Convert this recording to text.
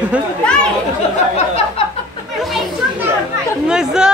Người dơ.